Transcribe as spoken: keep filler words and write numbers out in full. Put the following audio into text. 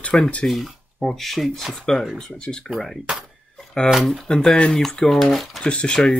twenty odd sheets of those, which is great. Um, and then you've got, just to show you.